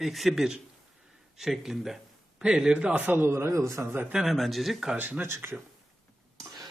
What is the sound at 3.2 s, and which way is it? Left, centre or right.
Speech, right.